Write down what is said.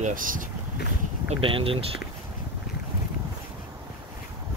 Just abandoned.